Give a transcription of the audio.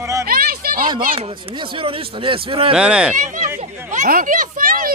Ajmo, ajmo, nije svirao ništa, nije svirao je. Ne, ne. On je bio faul.